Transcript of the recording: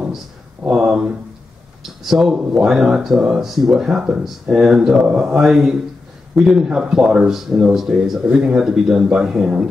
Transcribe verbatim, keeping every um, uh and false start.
Um, so why not uh, see what happens? And uh, I, we didn't have plotters in those days. Everything had to be done by hand.